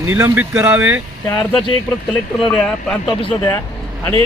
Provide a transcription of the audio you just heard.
निलंबित करावे. त्या अर्जाची एक प्रत कलेक्टरला द्या, प्रांत ऑफिसला द्या आणि.